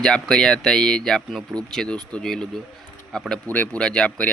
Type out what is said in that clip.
જાપ કર્યા હતા એ જાપનો પ્રૂફ છે દોસ્તો, જોઈ લેજો. આપણે પૂરેપૂરા જાપ કર્યા.